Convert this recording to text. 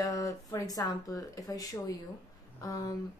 For example, if I show you,